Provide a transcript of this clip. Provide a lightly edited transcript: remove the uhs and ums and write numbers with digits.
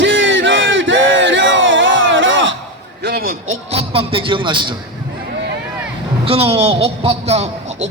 신을 데려와라! 여러분, 옥탑방 때 기억나시죠? 그놈 옥탑방.